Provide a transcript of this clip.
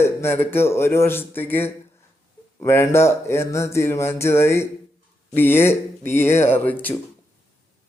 നിരക്ക് ഒരു വർഷത്തേക്ക് വേണ്ട എന്ന് തീരുമാനിച്ചതായി DADA അറിയിച്ചു.